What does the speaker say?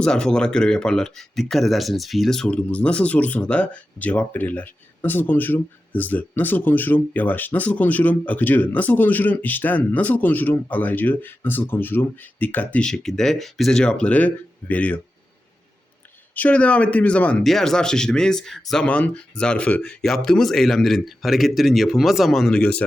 Zarfı olarak görev yaparlar. Dikkat ederseniz fiile sorduğumuz nasıl sorusuna da cevap verirler. Nasıl konuşurum? Hızlı. Nasıl konuşurum? Yavaş. Nasıl konuşurum? Akıcı. Nasıl konuşurum? İçten. Nasıl konuşurum? Alaycı. Nasıl konuşurum? Dikkatli şeklinde bize cevapları veriyor. Şöyle devam ettiğimiz zaman diğer zarf çeşidimiz zaman zarfı. Yaptığımız eylemlerin, hareketlerin yapılma zamanını gösteren.